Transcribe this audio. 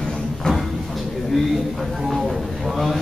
3, 4, 5.